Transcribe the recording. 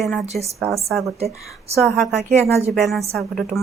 Energies pass ಆಗುತ್ತೆ. So ಹಾಗಾಗಿ energy balance ಆಗೋದು ತುಂಬ.